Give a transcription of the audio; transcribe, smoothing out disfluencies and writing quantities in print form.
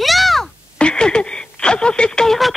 Non. De toute façon, c'est Skyrock.